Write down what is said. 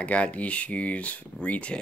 I got these shoes retail.